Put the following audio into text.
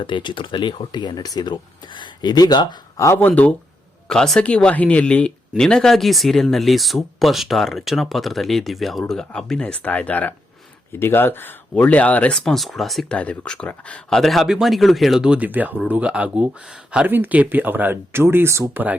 ಚಿತ್ರದಲ್ಲಿ ಒಟ್ಟಿಗೆ ನಟಿಸಿದರು. ಇದೀಗ ಆ ಒಂದು ಖಾಸಗಿ ವಾಹಿನಿಯಲ್ಲಿ ನಿನಗಾಗಿ ಸೀರಿಯಲ್ನಲ್ಲಿ ಸೂಪರ್ ಸ್ಟಾರ್ ರಚನಾ ಪಾತ್ರದಲ್ಲಿ ದಿವ್ಯಾ ಉರುಡುಗ ಅಭಿನಯಿಸ್ತಾ ಇದ್ದಾರೆ. ಇದೀಗ ಒಳ್ಳೆಯ ರೆಸ್ಪಾನ್ಸ್ ಕೂಡ ಸಿಗ್ತಾ ಇದೆ ವೀಕ್ಷಕರ. ಆದರೆ ಅಭಿಮಾನಿಗಳು ಹೇಳೋದು ದಿವ್ಯಾ ಹುರುಡುಗ ಹಾಗೂ ಅರವಿಂದ್ ಕೆಪಿ ಅವರ ಜೋಡಿ ಸೂಪರ್.